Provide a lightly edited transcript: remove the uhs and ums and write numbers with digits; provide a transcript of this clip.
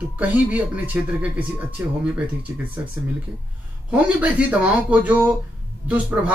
तो कहीं भी अपने क्षेत्र के किसी अच्छे होम्योपैथिक चिकित्सक से मिलके होम्योपैथी दवाओं को जो दुष्प्रभाव।